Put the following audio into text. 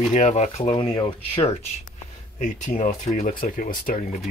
We have a colonial church, 1803. Looks like it was starting to be